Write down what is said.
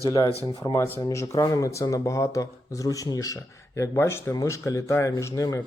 Розділяється інформація між екранами, це набагато зручніше. Як бачите, мишка літає між ними.